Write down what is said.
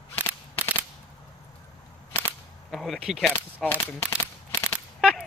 Oh, the keycaps is awesome.